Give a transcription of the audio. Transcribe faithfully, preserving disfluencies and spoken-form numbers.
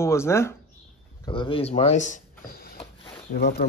Boas, né? Cada vez mais. Levar pra